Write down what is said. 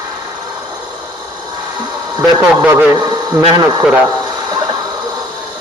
ব্যাপকভাবে মেহনত করা।